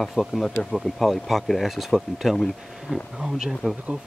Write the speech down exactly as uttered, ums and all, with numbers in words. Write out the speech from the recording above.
I fucking let their fucking Polly Pocket asses fucking tell me, oh, Jacob, let's go.